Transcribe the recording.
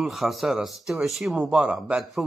خسارة 26 مباراة بعد فوز.